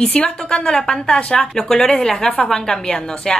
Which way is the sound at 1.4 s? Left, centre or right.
Centre.